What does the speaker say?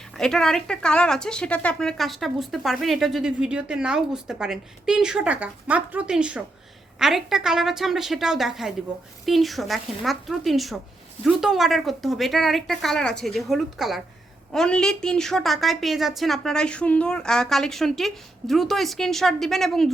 এটার আরেকটা কালার আছে, সেটাতে আপনারা কাজটা বুঝতে পারবেন, এটা যদি ভিডিওতে নাও বুঝতে পারেন। 300 টাকা, মাত্র 300। আরেকটা কালার আছে, আমরা সেটাও দেখায় দিব। 300, দেখেন মাত্র 300। দ্রুত অর্ডার করতে হবে। এটার আরেকটা কালার আছে যে হলুদ কালার। অনলি 300 টাকায় পেয়ে যাচ্ছেন আপনারা এই সুন্দর কালেকশনটি। দ্রুত স্ক্রিনশট দিবেন এবং।